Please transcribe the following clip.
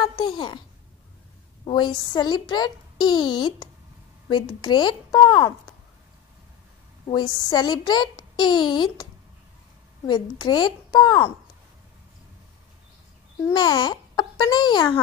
मनाते हैं। We celebrate Eid with great pomp. We celebrate Eid with great pomp. मैं अपने यहाँ।